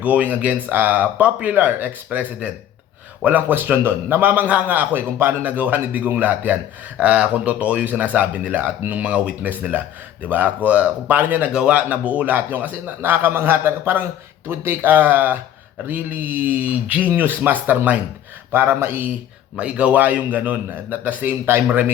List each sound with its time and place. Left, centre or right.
0.0 s speech: right
4.4 s speech: right
11.5 s a man's voice: right
17.1 s speech: right
18.5 s a man's voice: right
19.5 s speech: right